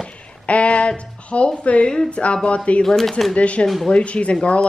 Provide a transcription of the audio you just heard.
At Whole Foods, I bought the limited edition blue cheese and garlic.